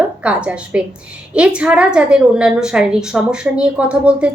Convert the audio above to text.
কাজ আসবে। এছাড়া যাদের অন্যান্য শারীরিক সমস্যা নিয়ে কথা বলতে